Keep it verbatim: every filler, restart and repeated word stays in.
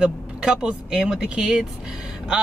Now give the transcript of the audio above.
The couples and with the kids.